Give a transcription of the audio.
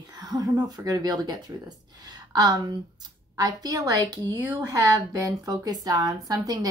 I don't know if we're going to be able to get through this. I feel like you have been focused on something that